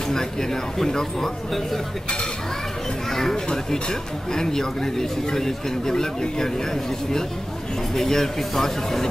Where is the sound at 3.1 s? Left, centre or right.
Centre.